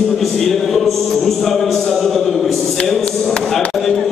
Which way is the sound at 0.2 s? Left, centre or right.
Centre.